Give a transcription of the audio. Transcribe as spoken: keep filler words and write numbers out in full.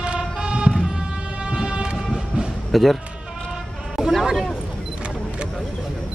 Kejar.